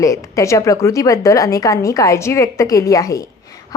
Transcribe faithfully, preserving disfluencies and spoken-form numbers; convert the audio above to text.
त्याच्या प्रकृतीबद्दल अनेकांनी काळजी व्यक्त केली आहे.